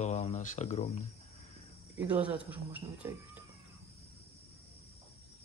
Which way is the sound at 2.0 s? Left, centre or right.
Centre.